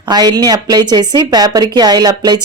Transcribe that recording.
ఆయిల్ని అప్లై చేసి పేపర్కి ఆయిల్ అప్లై.